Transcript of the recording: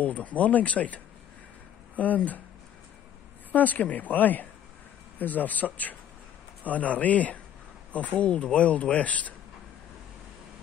Old Morningside. And you're asking me why is there such an array of old Wild West